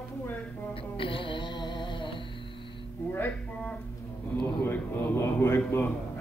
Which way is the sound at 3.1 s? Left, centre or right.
Left.